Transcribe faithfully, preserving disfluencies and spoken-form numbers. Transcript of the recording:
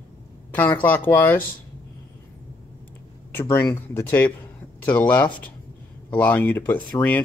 Counterclockwise to bring the tape to the left, allowing you to put three inches.